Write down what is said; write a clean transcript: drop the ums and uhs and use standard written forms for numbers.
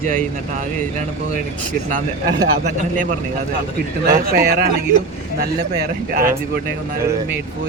ആയി. എന്നിട്ട് ആ ഏജിലാണ് ഇപ്പോൾ കിട്ടണ. അതങ്ങനല്ലേ പറഞ്ഞത്. അത് കിട്ടുന്ന പെയറാണെങ്കിലും നല്ല പെയറായിട്ട് ആദ്യപോട്ടെ മെയ്ഡ് ഫോർ.